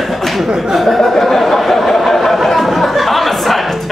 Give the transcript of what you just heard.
Homicide.